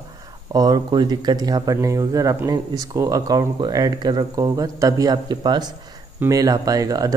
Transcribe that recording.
और कोई दिक्कत यहाँ पर नहीं होगी। और आपने इसको अकाउंट को ऐड कर रखा होगा तभी आपके पास मेल आ पाएगा।